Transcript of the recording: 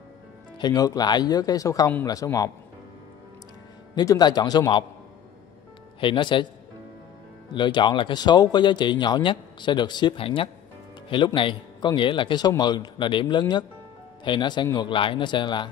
Thì ngược lại với cái số 0 là số 1. Nếu chúng ta chọn số 1 thì nó sẽ lựa chọn là cái số có giá trị nhỏ nhất sẽ được xếp hạng nhất. Thì lúc này có nghĩa là cái số 10 là điểm lớn nhất, thì nó sẽ ngược lại, nó sẽ là.